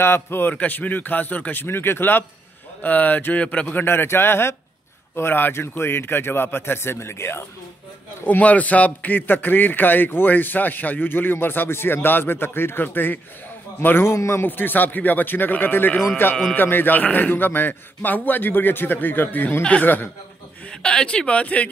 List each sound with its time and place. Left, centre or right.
0.0 s a man's voice: left
8.3 s a man's voice: left
20.7 s speech: centre